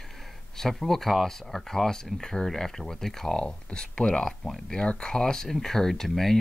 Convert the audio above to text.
Separable costs are costs incurred after what they call the split-off point. They are costs incurred to